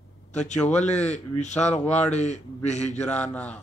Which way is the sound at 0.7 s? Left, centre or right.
Left.